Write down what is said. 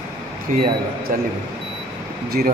3 ଆଗ ଚାଲିବ 0।